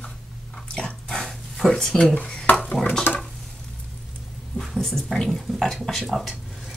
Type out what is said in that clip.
Yeah, 14 orange. Ooh, this is burning. I'm about to wash it out.